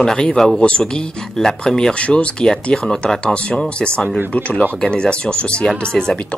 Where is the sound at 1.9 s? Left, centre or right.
Left.